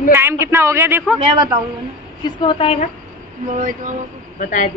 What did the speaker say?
Time कितना हो गया देखो। मैं बताऊंगा ना। किसको बताएगा? मोहित मामा को। बताया।